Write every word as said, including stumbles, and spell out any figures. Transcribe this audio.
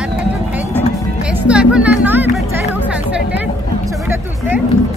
Manhattan henge, henge তো এখন আর নয়, বাট যাই হোক, সানসেটের ছবিটা তুলতে।